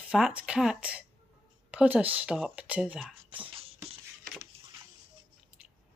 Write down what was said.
Fat Cat put a stop to that.